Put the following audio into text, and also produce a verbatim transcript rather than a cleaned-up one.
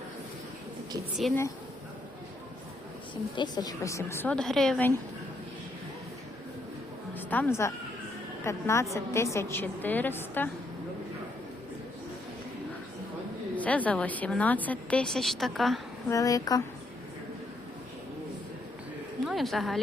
Такі ціни. сім тисяч вісімсот гривень. Там за п'ятнадцять тисяч чотириста. Це за вісімнадцять тисяч така велика. Ну і взагалі.